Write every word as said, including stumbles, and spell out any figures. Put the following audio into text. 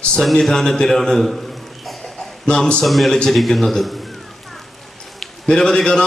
സന്നിധാനത്തിലാണ് നാം സമ്മേളിച്ചിരിക്കുന്നത്. നിരവധി.